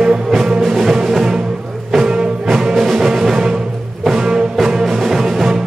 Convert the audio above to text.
(no speech)